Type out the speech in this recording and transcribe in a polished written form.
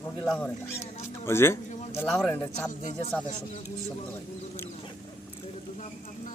মুরগি লাহরে না। ওই যে এটা লাহরে না, চাপ দিয়ে যে চাপের শব্দ হয়।